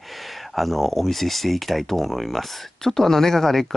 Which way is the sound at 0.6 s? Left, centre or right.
Centre.